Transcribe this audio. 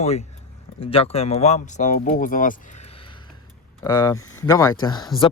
Дякуємо вам, слава Богу за вас. Давайте.